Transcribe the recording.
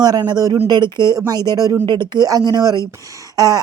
പറയണത്. ഒരു ഉണ്ടെടുക്ക്, മൈദയുടെ ഒരു ഉണ്ടെടുക്ക് അങ്ങനെ പറയും.